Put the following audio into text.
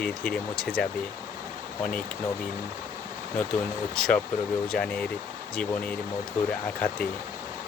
ধীরে ধীরে মুছে যাবে। অনেক নবীন নতুন উৎসব রবে উজানের জীবনের মধুর আঘাতে।